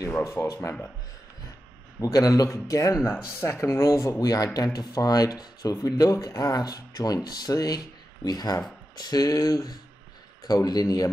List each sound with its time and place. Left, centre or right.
0.1 s speech: left
2.0 s speech: left